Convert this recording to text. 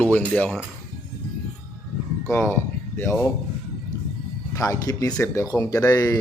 รูอย่างเดียวฮะ ก็เดี๋ยว ถ่ายคลิปนี้เสร็จเดี๋ยวคงจะได้